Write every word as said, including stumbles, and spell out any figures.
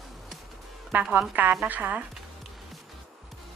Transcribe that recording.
มาพร้อมการ์ดนะคะ